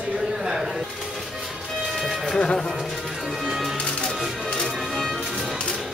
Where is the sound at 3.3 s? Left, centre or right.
Centre.